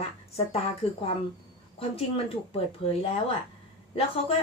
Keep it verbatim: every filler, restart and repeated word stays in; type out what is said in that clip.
Star คือความความจริงมันถูกเปิดเผยแล้วอะแล้วเขาก็